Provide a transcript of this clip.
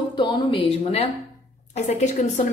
Outono mesmo, né? Esse aqui, acho que se eu não